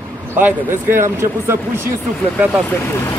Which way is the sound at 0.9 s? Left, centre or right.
Right.